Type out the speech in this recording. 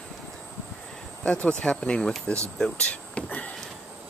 That's what's happening with this boat.